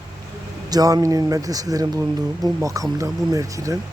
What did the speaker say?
Caminin, medreselerin bulunduğu bu makamda, bu mevkiden.